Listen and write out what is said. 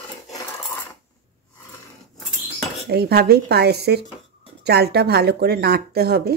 এইভাবেই পায়েসের চালটা ভালো করে নাড়তে হবে।